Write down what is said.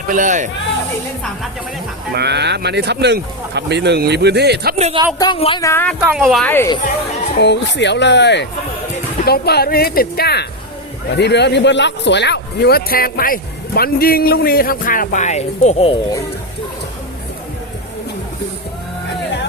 ไปเลย เล่นสามนัดยังไม่ได้สามแต้ม มาในทับหนึ่งทับมีหนึ่งมีพื้นที่ทับหนึ่งเอากล้องไว้นะกล้องเอาไว้ โอ้เสียวเลย พี่ต้องเปิดลูกนี้ติดก้า มาที่เบิร์ดพี่เบิร์ดล็อกสวยแล้วพี่เบิร์ดแทงไปบอลยิงลูกนี้ครับคานออกไป โอ้โห